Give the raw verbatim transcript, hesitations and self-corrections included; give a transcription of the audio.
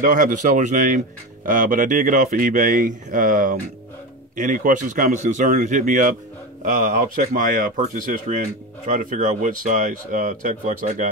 I don't have the seller's name, uh, but I did get off of eBay. Um, any questions, comments, concerns, hit me up. Uh, I'll check my uh, purchase history and try to figure out what size uh, TechFlex I got.